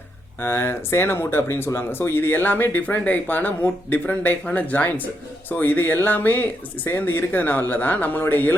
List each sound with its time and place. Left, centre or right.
0.4 s speech: left